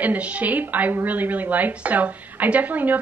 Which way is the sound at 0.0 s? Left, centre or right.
Centre.